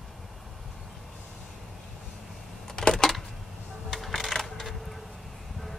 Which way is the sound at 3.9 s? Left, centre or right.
Centre.